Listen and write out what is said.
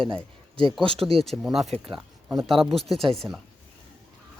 নাই যে কষ্ট দিয়েছে মুনাফিকরা, মানে তারা বুঝতে চাইছে না।